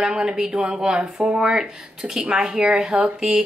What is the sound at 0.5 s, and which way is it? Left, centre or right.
Speech, right.